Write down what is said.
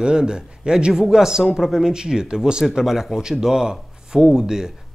É a divulgação propriamente dita. Você trabalhar com outdoor, folder,